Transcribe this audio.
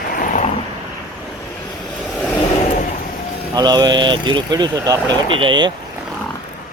હાલો, હવે જીરું પડ્યું છે તો આપણે વટી જઈએ.